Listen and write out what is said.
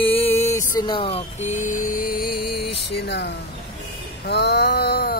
Krishna Krishna.